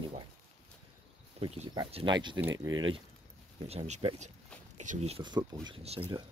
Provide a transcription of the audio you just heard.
Anyway, probably gives it back to nature, doesn't it, really? In its own respect. It's all used for football, as you can see, look.